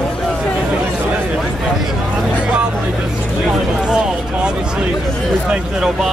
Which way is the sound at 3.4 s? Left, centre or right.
Centre.